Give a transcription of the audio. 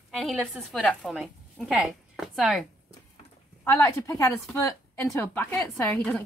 And he lifts his foot up for me. Okay, so I like to pick out his foot into a bucket so he doesn't